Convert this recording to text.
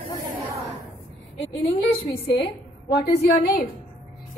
In English we say, what is your name?